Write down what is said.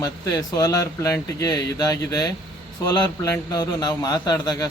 ಮತ್ತು ಸೋಲಾರ್ ಪ್ಲ್ಯಾಂಟ್ಗೆ ಇದಾಗಿದೆ. ಸೋಲಾರ್ ಪ್ಲ್ಯಾಂಟ್ನವರು ನಾವು ಮಾತಾಡಿದಾಗ.